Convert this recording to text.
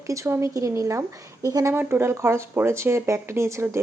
কিছু আমি কিনে নিলাম। এখানে আমার টোটাল খরচ পড়েছে, ব্যাগটা নিয়েছিল।